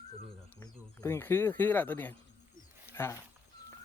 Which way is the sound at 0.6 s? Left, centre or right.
Centre.